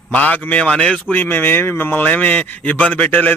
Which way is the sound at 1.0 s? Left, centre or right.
Left.